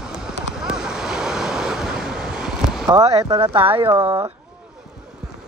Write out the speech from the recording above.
Oh, eto na tayo.